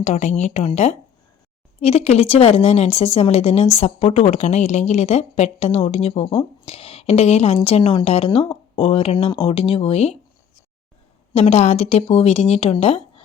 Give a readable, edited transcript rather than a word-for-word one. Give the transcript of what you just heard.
തുടങ്ങിയിട്ടുണ്ട്. ഇത് കിളിച്ച് വരുന്നതിനനുസരിച്ച് നമ്മൾ ഇതിന് സപ്പോർട്ട് കൊടുക്കണം, ഇല്ലെങ്കിൽ ഇത് പെട്ടെന്ന് ഒടിഞ്ഞു പോകും. എന്റെ കയ്യിൽ 5 എണ്ണം ഉണ്ടായിരുന്നു, ഒരെണ്ണം ഒടിഞ്ഞു പോയി. നമ്മുടെ ആദ്യത്തെ പൂ വിരിഞ്ഞിട്ടുണ്ട്.